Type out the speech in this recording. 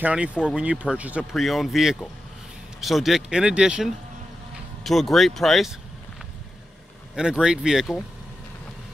County Ford when you purchase a pre-owned vehicle. So Dick, in addition to a great price and a great vehicle,